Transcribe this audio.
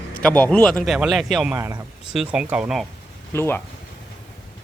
กระบอกรั่วตั้งแต่วันแรกที่เอามานะครับ ซื้อของเก่านอกรั่ว